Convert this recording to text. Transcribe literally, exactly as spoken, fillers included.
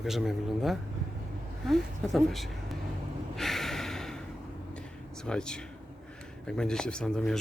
Pokażemy, jak wygląda? No to weź. Słuchajcie, jak będziecie w Sandomierzu,